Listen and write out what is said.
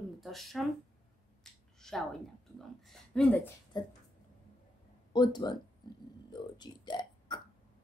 Mutassam. Sehogy nem tudom. Mindegy, tehát ott van Logitech.